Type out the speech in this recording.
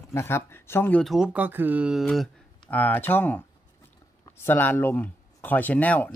นะครับ ช่อง YouTube ก็คือ ช่อง สลานลมคอย Channel.